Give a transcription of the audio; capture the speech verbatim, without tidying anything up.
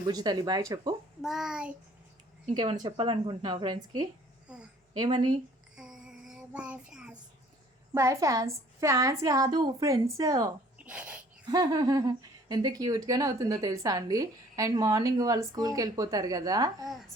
బుజ్జి తల్లి, బాయ్ చెప్పు. బాయ్. ఇంకేమైనా చెప్పాలనుకుంటున్నావు ఫ్రెండ్స్కి? ఏమని? Bye friends. Bye fans. Fans కాదు, ఫ్రెండ్స్. ఎంత క్యూట్గానే అవుతుందో తెలుసా అండి? అండ్ మార్నింగ్ వాళ్ళు స్కూల్కి వెళ్ళిపోతారు కదా.